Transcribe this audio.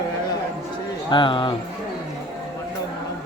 வேலை ஆரம்பிச்சு ஆ ஆ. மண்டபம்லாம்.